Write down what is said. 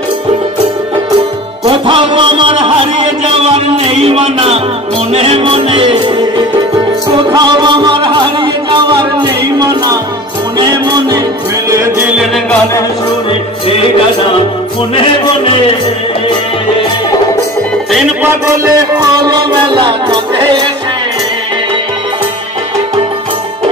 কোথাও আমার হারিয়ে যাওয়ার নেই মানা মনে মনে, কোথাও আমার হারিয়ে যাওয়ার নেই মানা মনে মনে, ফেলে দিলেন গানের সুরে এই গানা মনে মনে। তিন পাগলে হলো মেলা চলে এসে।